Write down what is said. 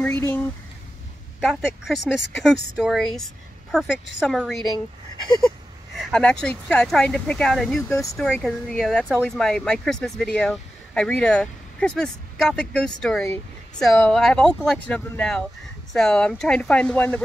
Reading Gothic Christmas ghost stories. Perfect summer reading. I'm actually trying to pick out a new ghost story because, you know, that's always my Christmas video. I read a Christmas Gothic ghost story. So I have a whole collection of them now. So I'm trying to find the one that